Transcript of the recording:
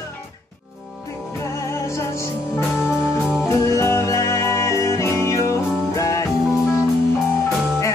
Because I see the love light in your eyes.